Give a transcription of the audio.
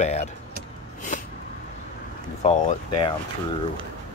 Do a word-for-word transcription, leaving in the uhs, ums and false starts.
Bad. You follow it down through.